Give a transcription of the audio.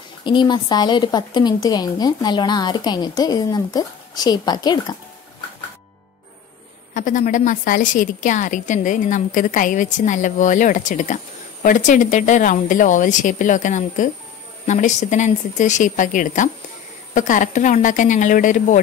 ഇനി ഈ മസാല ഒരു 10 മിനിറ്റ് കഴിഞ്ഞ് നല്ലോണം ആറി കഴിഞ്ഞിട്ട് ഇത് നമുക്ക് ഷേപ്പാക്കി എടുക്കാം. അപ്പം നമ്മുടെ മസാല ശരിക്കും ആറിയിട്ടുണ്ട്. ഇനി നമുക്കിത് കൈവച്ച് നല്ലപോലെ ഉടച്ചെടുക്കാം. ഉടച്ചെടുത്തിട്ട് റൗണ്ടിലോ ഓവൽ ഷേപ്പിലോ ഒക്കെ നമുക്ക് നമ്മുടെ ഇഷ്ടത്തിനനുസരിച്ച് ഷേപ്പാക്കി എടുക്കാം. അപ്പോൾ കറക്റ്റ് റൗണ്ടാക്കാൻ ഞങ്ങളിവിടെ ഒരു ബോർഡ്